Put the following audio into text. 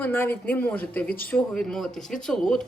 Ви навіть не можете від всього відмовитись, від солодкого.